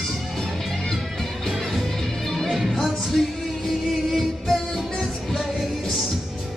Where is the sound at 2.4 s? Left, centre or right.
Centre.